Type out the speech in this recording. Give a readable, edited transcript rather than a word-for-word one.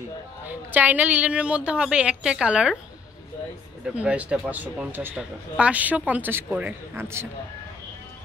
চাইনা লিলেনের মধ্যে হবে একটা কালার। এটা প্রাইসটা 550 টাকা। 550 করে। আচ্ছা।